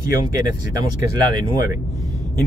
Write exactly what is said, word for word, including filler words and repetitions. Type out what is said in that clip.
Que necesitamos, que es la de nueve.